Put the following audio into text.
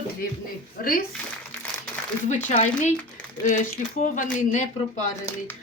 Потрібний рис звичайний, шліфований, не пропарений.